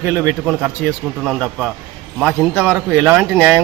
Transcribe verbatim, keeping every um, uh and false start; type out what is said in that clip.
పెట్టుకొని ఖర్చు చేసుకుంటున్నాం తప్ప మాకు ఇంతవరకు ఎలాంటి న్యాయం.